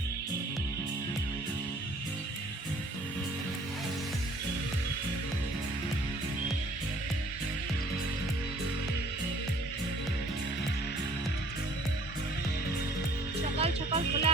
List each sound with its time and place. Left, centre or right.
13.6 s music: right